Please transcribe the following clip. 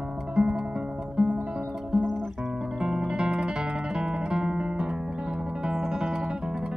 (no speech)